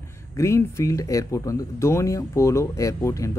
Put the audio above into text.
Green field airport வந்து தோனியா polo airport என்பது.